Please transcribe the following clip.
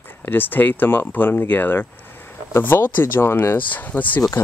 I just taped them up and put them together. The voltage on this, let's see what kind